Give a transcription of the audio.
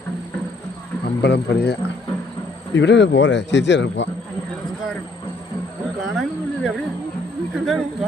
അമ്പലം പണിയ. ഇവിടെ പോരെ, ചേച്ചി പോവാം. നമസ്കാരം. കാണാനൊന്നുമില്ല. എവിടെ? എന്താണ്?